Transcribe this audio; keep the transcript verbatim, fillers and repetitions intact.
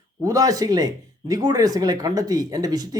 കൂദാശകളെ, നിഗൂഢ രഹസ്യങ്ങളെ കണ്ടെത്തി എന്റെ വിശുദ്ധി.